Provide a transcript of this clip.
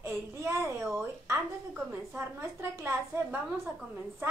El día de hoy, antes de comenzar nuestra clase, vamos a comenzar.